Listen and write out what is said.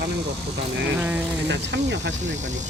하는 것보다는 일단 참여하시는 거니까.